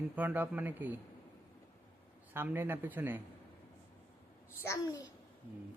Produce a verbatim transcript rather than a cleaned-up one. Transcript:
In front of মানে কি? সামনে না পিছনে? সামনে। হুম।